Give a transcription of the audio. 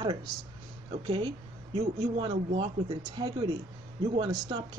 Matters. Okay? You want to walk with integrity. You want to stop.